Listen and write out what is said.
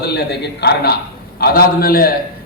ಮೊದಲನೇದಾಗಿ ಕಾರಣ. ಅದಾದ ಮೇಲೆ.